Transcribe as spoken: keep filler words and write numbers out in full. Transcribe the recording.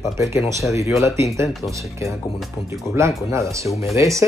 Papel que no se adhirió a la tinta, entonces quedan como unos punticos blancos. Nada, se humedece.